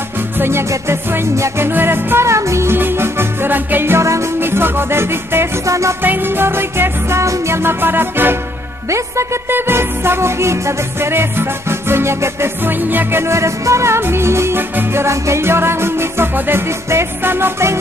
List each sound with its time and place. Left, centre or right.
0.4 s music: right
1.7 s music: right
2.2 s music: right
5.7 s music: right
6.0 s music: right
9.5 s music: right